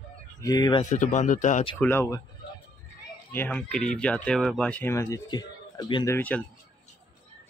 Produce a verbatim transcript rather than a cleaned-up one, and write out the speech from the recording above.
ये वैसे तो बंद होता है, आज खुला हुआ है। ये हम करीब जाते हुए बादशाही मस्जिद के, अभी अंदर भी चलते।